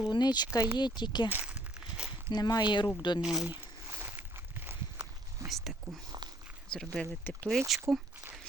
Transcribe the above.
Полуничка є, тільки немає рук до неї. Ось таку зробили тепличку.